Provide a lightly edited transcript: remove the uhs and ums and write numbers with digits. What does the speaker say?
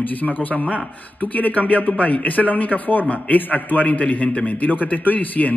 Muchísimas cosas más. Tú quieres cambiar tu país, esa es la única forma, es actuar inteligentemente. Y lo que te estoy diciendo